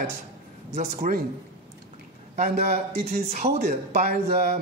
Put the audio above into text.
The screen, and it is held by the